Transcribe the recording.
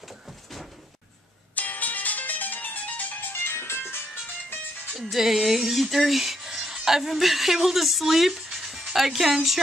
Day 83. I haven't been able to sleep. I can't.